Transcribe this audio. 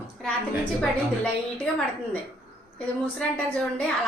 రాత్రి నుంచి పడింది, లైట్గా పడుతుంది. ఇది ముసురు అంటారు చూడండి, అలా.